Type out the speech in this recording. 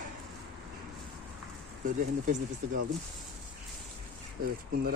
Böyle nefes nefese kaldım. Evet, bunları.